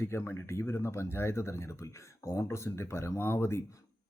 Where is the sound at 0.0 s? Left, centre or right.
Left.